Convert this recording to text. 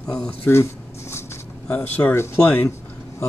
Through a plane.